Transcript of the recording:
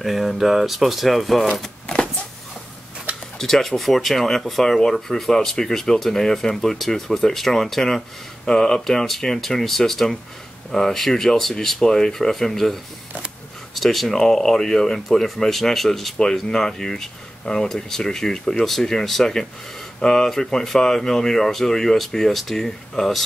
And it's supposed to have detachable 4-channel amplifier, waterproof loudspeakers, built-in AFM Bluetooth with external antenna, up-down scan tuning system, huge LCD display for FM station, all audio input information. Actually, the display is not huge. I don't know what they consider huge, but you'll see here in a second. 3.5 millimeter auxiliary USB SD.